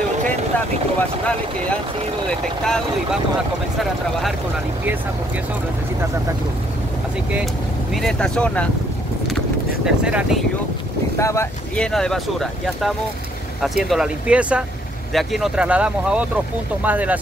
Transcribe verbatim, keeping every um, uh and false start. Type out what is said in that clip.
ochenta microbasurales que han sido detectados y vamos a comenzar a trabajar con la limpieza porque eso necesita Santa Cruz. Así que mire esta zona del tercer anillo estaba llena de basura. Ya estamos haciendo la limpieza. De aquí nos trasladamos a otros puntos más de la